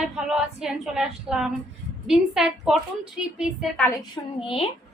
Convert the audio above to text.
ভালো আছেন। চলে আসলাম বিনসাইড কটন থ্রি পিসের কালেকশন নিয়ে।